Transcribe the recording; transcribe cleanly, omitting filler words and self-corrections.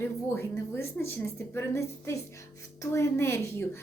Тривоги, невизначеності, перенестись в ту енергію.